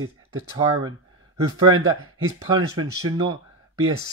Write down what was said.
The tyrant, who threatened that his punishment should not be a